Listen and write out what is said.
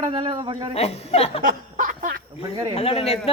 ಬಂಗಾರಿ. ಅಲ್ಲ.